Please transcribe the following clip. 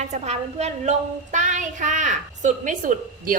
จะพาเพื่อนๆลงใต้ค่ะ สุดไม่สุดเดี๋ยว